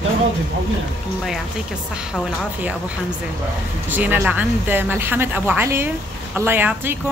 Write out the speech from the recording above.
الله يعطيك الصحة والعافية يا أبو حمزة. جينا لعند ملحمة أبو علي، الله يعطيكم.